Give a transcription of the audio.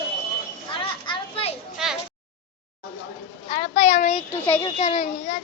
আর ভাই, হ্যাঁ, আর ভাই, আমি একটু সাইকেল চালান।